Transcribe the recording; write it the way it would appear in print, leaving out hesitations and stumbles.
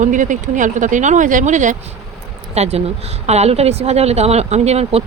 দিলে তো একটুখানি আলুটা তাড়াতাড়ি নরম হয়ে যায়, মরে যায়, তার জন্য। আর আলুটা বেশি ভাজা হলে তো আমি যেমন।